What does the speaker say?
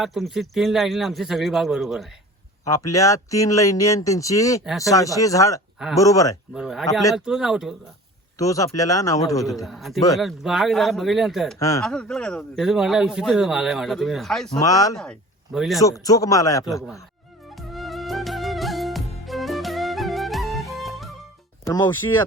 तुमची तीन लाईन, आमची सगळी बाग बरोबर आहे. आपल्या तीन लाईनी आणि त्यांची हा, सगळी 600 झाड बरोबर आहे. बरोबर. आधी आम्हाला तो नाव ठेवला. तोच आपल्याला नावं ठेवत होते. आणि ते मला बाग जरा बघितल्यानंतर त्याचं म्हणला विचित्र माल आहे म्हणला तुम्ही. माल बघितल्यानंतर चोख चोख माल आहे आपला. चोख माल आहे. तर मावशी.